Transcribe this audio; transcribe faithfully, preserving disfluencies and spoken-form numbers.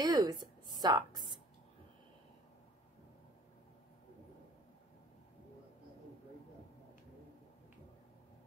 Use socks.